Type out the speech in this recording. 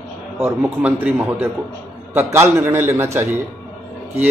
और मुख्यमंत्री महोदय को तत्काल निर्णय लेना चाहिए कि।